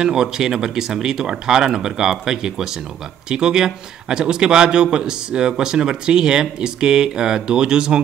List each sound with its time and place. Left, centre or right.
0.0 s a man's voice: centre